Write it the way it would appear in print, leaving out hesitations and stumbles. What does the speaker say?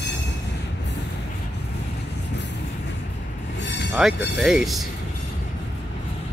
I like the face.